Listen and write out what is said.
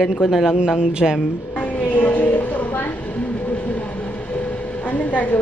Ko na lang ng gem. Anong gagawin?